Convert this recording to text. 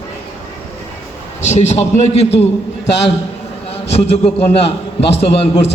সেই স্বপ্নই কিন্তু তার সুযোগ্য কন্যা বাস্তবায়ন করছে।